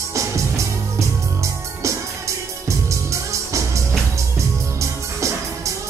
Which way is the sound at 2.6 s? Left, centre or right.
Right.